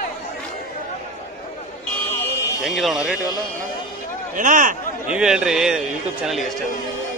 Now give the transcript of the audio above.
ಹೆಂಗಿದಾವಣ್ಣ rate ಇವೆಲ್ಲ? ಅಣ್ಣ? ನೀವೇ ಹೇಳ್ರಿ, ಯೂಟ್ಯೂಬ್ ಚಾನಲ್ಗೆ ಎಷ್ಟೇ.